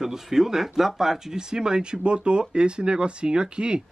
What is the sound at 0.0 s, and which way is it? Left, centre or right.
Speech, centre.